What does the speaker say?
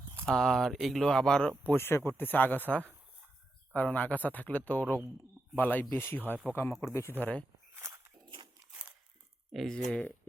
আর এগুলো আবার পরিষ্কার করতেছে আগাছা, কারণ আগাছা থাকলে তো রোগ বালাই বেশি হয়, পোকামাকড় বেশি ধরে। এই যে।